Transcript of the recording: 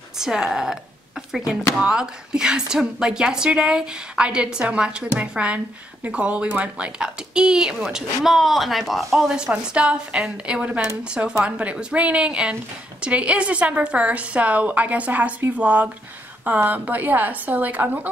To freaking vlog because like yesterday I did so much with my friend Nicole. We went like out to eat and we went to the mall and I bought all this fun stuff and it would have been so fun, but it was raining and today is December 1st, so I guess it has to be vlogged. But yeah, so like I don't